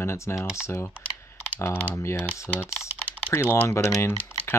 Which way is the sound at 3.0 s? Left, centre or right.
Left.